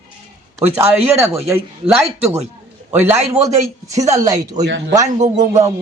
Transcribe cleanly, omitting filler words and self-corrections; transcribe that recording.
ওই ইয়েটা কই, এই লাইট তো কই, ওই লাইট বলতে এই সিজার লাইট, ওই বান।